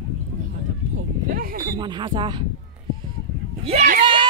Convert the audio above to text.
Come on, Hazza. Yes!